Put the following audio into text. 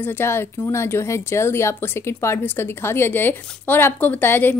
सोचा क्यों ना जो है जल्द ही आपको सेकंड पार्ट भी उसका दिखा दिया जाए और आपको बताया जाए।